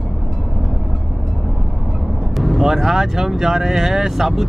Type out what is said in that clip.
और आज हम जा रहे हैं।